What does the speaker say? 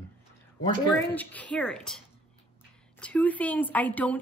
Orange carrot. Orange carrot. Two things I don't